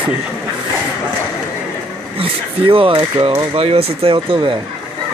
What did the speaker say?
Fílo, jako jo, bavíme se tady o tobě.